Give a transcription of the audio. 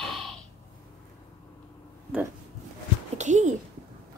The key.